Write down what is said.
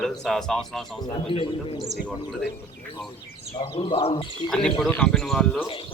సంవత్సరం సంవత్సరం కొంచెం కొంచెం దిగుబడి కూడా తగ్గిపోతుంది. అన్ని ఇప్పుడు కంపెనీ వాళ్ళు.